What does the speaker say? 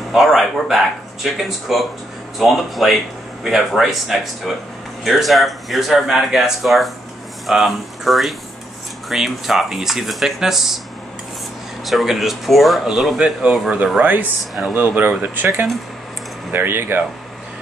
All right, we're back. The chicken's cooked. It's on the plate. We have rice next to it. Here's our Madagascar curry cream topping. You see the thickness? So we're going to just pour a little bit over the rice and a little bit over the chicken. There you go.